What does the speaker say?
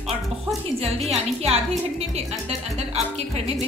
और बहुत ही जल्दी यानी कि आधे घंटे के अंदर अंदर आपके घर में।